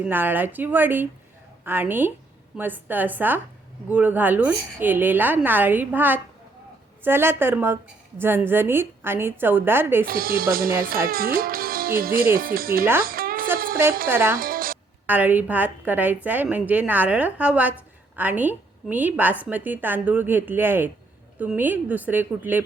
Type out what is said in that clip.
नारळाची वडी आणि मस्त असा गूळ घालून केलेला नारळी भात. चला तर मग झणझणीत आणि चवदार रेसिपी बघण्यासाठी इझी रेसिपीला सबस्क्राईब करा. नारळी भात करायचा आहे म्हणजे नारळ हवाच आणि मी बासमती तांदूळ घेतले आहेत. तुम्ही दुसरे कुठले.